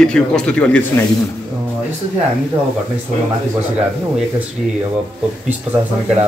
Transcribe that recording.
थियो, कस्तो थियो, अलिकति सुनाइदिनु न। यस्तो थियो, हामी त अब घटनास्थलमा माथि बसिरहेको थियौँ। एकैचोटि अब 20-50 जना केटा।